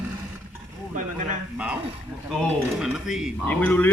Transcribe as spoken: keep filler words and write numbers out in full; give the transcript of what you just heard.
ปล่อยมันกันนะ เบา โอ้ เหมือนมาสิ ยังไม่รู้เรื่อง